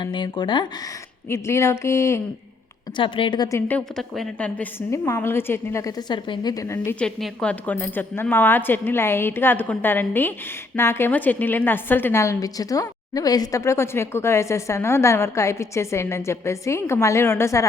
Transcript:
నేను కూడా ఇడ్లీలోకి సపరేట్గా తింటే ఉప్పు తక్కువైనట్టు అనిపిస్తుంది. మామూలుగా చట్నీలోకి అయితే సరిపోయింది, తినండి. చట్నీ ఎక్కువ అద్దుకోండి అని చెప్తున్నాను. మా వారు చట్నీ లైట్గా అద్దుకుంటారండి, నాకేమో చట్నీ లేని అస్సలు తినాలనిపించదు. వేసేటప్పుడే కొంచెం ఎక్కువగా వేసేస్తాను, దాని వరకు అయిపిచ్చేసేయండి అని చెప్పేసి. ఇంకా మళ్ళీ రెండోసారి.